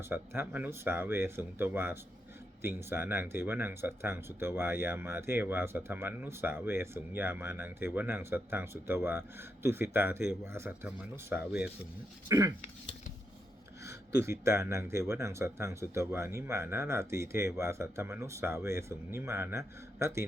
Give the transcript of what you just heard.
saddamanussāvesuṃ. Tāvatiṃsānaṃ devānaṃ saddaṃ sutvā yāmā devā saddamanussāvesuṃ. Yāmānaṃ devānaṃ saddaṃ sutvā tusitā devā saddamanussāvesuṃ. Tusitānaṃ devānaṃ saddaṃ sutvā nimmānaratī devā saddamanussāvesuṃ. Nimmānaratīnaṃ